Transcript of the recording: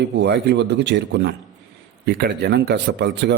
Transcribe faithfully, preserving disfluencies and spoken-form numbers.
వాకిలి వద్దకు చేరుకున్నాం. ఇక్కడ జనం కాస్త పల్చగా.